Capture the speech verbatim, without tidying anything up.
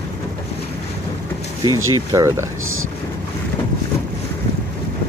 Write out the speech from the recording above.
Fiji Paradise.